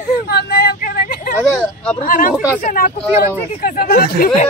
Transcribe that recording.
हम नहीं, हम कहना अरे अब तुम होका आपको फियांसे की कसम।